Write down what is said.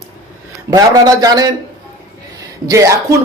ভাই, আপনারা জানেন যে এখন